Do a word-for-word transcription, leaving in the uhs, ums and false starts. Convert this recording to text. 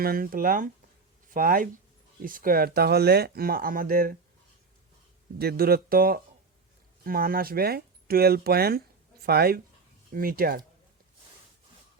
মান পেলাম five square. তাহলে আমাদের যে দূরত্ব মান আসবে twelve point five metre.